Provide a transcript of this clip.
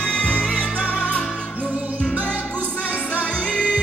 Num beco sem saída.